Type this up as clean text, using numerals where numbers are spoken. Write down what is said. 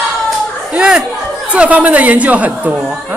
因为这方面的研究很多。